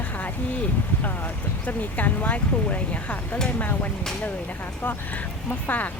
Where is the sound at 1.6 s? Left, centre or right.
Left.